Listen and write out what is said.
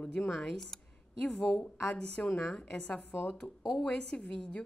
De mais e vou adicionar essa foto ou esse vídeo.